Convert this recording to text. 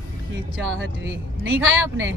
ये चाहत भी नहीं खाया आपने?